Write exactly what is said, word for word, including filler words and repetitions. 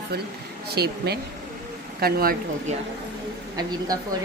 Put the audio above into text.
Full shape में convert हो गया। अब इनका फोर।